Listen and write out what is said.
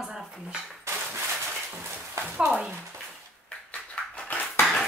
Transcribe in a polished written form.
Sarà felice. Poi.